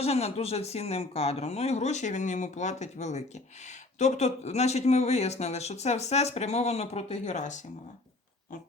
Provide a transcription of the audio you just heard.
Дуже цінним кадром. Ну і гроші він йому платить великі. Тобто, значить, ми вияснили, що це все спрямовано проти Герасимова. От.